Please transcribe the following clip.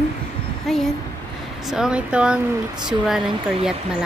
Ayan. So, ito ang itsura ng Kiryat Malachi.